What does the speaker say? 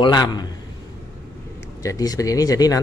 Bohlam. Jadi seperti ini. Jadi nanti